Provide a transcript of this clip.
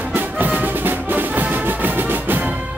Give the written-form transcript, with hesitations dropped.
(no speech)